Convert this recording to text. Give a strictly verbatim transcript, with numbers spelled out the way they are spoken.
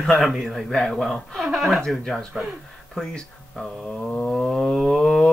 I don't mean it like that. Well, Wednesday with John Squad. Please. Oh.